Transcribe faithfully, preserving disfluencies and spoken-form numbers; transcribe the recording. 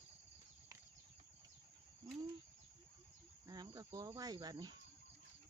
อืม น้ำก็กอไว้บัดนี้